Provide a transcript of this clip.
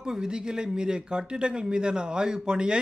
விதிகளை மீறிய கட்டிடங்கள் மீதான ஆய்வுப் பணியை.